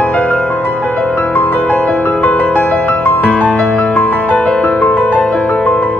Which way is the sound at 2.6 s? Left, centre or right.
Left.